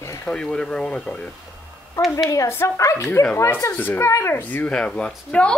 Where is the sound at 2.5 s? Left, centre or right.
Left.